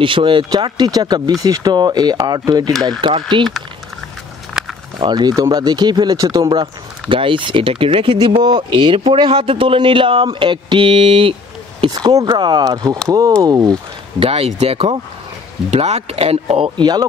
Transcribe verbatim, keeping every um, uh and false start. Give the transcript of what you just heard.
চারটি চাকা বিশিষ্ট এই আর টোয়েন্টি নাইন কারটি অলরেডি তোমরা দেখেই ফেলেছো তোমরা গাইস, এটাকে রেখে দিব। এরপরে হাতে তুলে নিলাম একটি স্কুটার। হো হো গাইস দেখো, black and yellow.